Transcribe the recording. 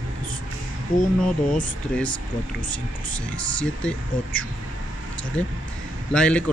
1, 2, 3, 4, 5, 6, 7, 8. ¿Sale? La L con